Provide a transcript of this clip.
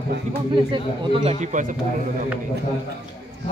15 ya. Untung nggak di bawah 10 loh ini.